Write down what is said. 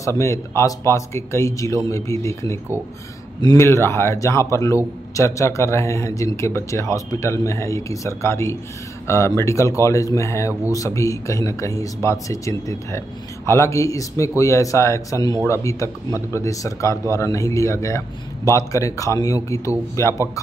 समेत आसपास के कई ज़िलों में भी देखने को मिल रहा है, जहां पर लोग चर्चा कर रहे हैं, जिनके बच्चे हॉस्पिटल में हैं या कि सरकारी मेडिकल कॉलेज में हैं, वो सभी कहीं ना कहीं इस बात से चिंतित है। हालांकि इसमें कोई ऐसा एक्शन मोड अभी तक मध्य प्रदेश सरकार द्वारा नहीं लिया गया। बात करें खामियों की तो व्यापक।